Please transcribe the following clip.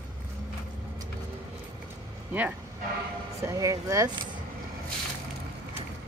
Yeah. So here's this.